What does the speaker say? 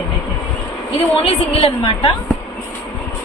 ఇది only single అన్నమాట.